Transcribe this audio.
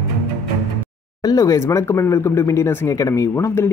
Hello guys, வணக்கம் and welcome to Indian Nursing Academy, one of the.